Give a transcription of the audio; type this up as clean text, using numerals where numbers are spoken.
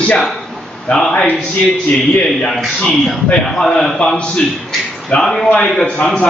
象，然后还有一些检验氧气、二氧化碳的方式，然后另外一个常常。